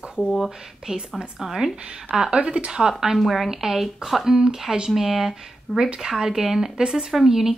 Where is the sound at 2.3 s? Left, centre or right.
Right.